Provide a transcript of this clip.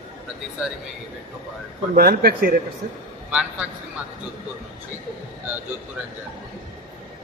ప్రతిసారి మేము ఈవెంట్లో మ్యానుఫ్యాక్చర్ ఎక్కడ సార్? మ్యానుఫ్యాక్చరింగ్ మాది జోధ్పూర్ నుంచి, జోధ్పూర్ అండ్ జైపూర్.